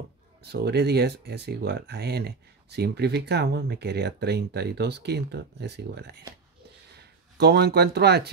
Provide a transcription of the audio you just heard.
sobre 10 es igual a n. Simplificamos, me quedaría 32 quintos es igual a n. ¿Cómo encuentro h?